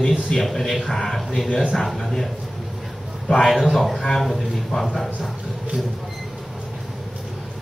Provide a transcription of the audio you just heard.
นี้เสียบไปในขาในเนื้อสัตว์แล้วเนี่ย ปลายทั้งสองข้างมันจะมีความต่างศักย์เกิดขึ้น